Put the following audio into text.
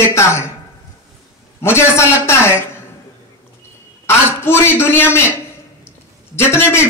देखता है। मुझे ऐसा लगता है आज पूरी दुनिया में जितने भी।